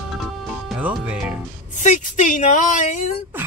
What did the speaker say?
Hello there. 69!